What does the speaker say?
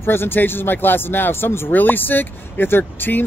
Presentations in my classes now. If someone's really sick, if their team